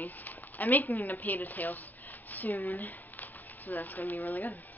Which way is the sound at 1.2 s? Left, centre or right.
Left.